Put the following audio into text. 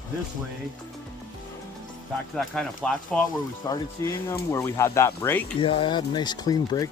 This way, back to that kind of flat spot where we started seeing them, where we had that break. Yeah, I had a nice clean break.